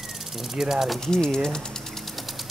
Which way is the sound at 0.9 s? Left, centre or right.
Centre.